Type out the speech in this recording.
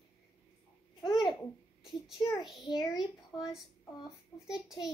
I'm gonna go get your hairy paws off of the table.